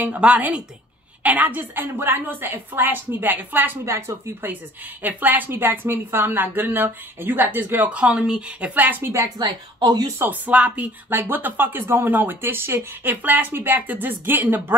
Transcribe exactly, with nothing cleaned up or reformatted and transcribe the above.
About anything. And I just, and what I noticed that it flashed me back. It flashed me back to a few places. It flashed me back to make me feel I'm not good enough. And you got this girl calling me. It flashed me back to like, oh, you so sloppy. Like, what the fuck is going on with this shit? It flashed me back to just getting the break.